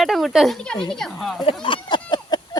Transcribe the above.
വിട്ടു.